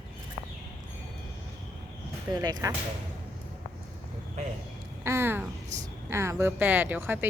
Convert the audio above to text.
เบอร์อะไรคะ 8 อ้าว เบอร์8เดี๋ยวค่อยไป